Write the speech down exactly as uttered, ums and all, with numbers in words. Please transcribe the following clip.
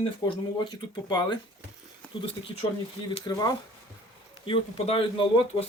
Не в кожному лоті тут попали. Тут ось такі чорні, які я відкривав. І от попадають на лот ось.